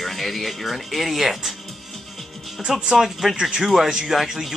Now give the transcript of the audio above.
You're an idiot, you're an idiot. Let's hope Sonic Adventure 2 as you actually do.